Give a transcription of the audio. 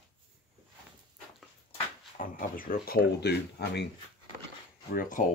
I was real cold, dude. I mean, real cold.